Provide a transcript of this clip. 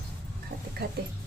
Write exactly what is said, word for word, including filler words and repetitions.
खाते खाते.